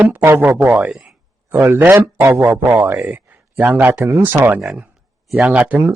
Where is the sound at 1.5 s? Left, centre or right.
Right.